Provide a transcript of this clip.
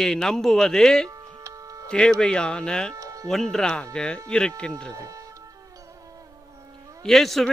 நம்புவதே தேவையான ஒன்றாக இருக்கின்றது. இயேசுவே.